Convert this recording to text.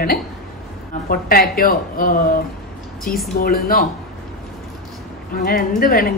Potato cheese ബോളെന്നോ അങ്ങനെ എന്ത് വേണമെങ്കിലും.